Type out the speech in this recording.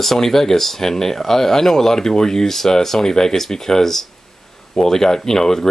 Sony Vegas, and I know a lot of people use Sony Vegas because, well, they got, you know, the